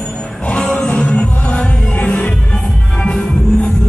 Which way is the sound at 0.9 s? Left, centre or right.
Left.